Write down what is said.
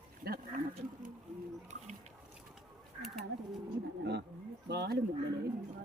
ബാലൊന്നുമില്ലല്ലേ?